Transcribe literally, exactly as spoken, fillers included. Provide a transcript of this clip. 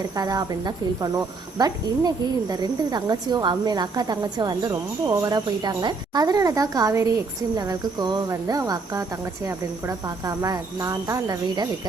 இருக்காதா அப்படின்னு தான் ஃபீல் பண்ணுவோம். பட் இன்னைக்கு இந்த ரெண்டு தங்கச்சியும், அம்மன் அக்கா தங்கச்சியும் வந்து ரொம்ப ஓவராக போயிட்டாங்க. அதனால தான் காவேரி எக்ஸ்ட்ரீம் லெவலுக்கு கோவம் வந்து அவங்க அக்கா தங்கச்சி அப்படின்னு கூட பார்க்காம நான் தான் அந்த வீடை விற்க.